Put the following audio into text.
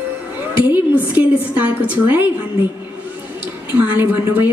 धेरै मुस्किलले सुताएको छु है भन्दै उहाँले भन्नुभयो।